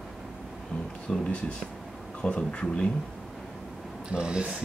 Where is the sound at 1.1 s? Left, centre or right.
Centre.